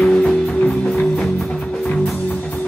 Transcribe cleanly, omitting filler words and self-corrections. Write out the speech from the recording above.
(no speech)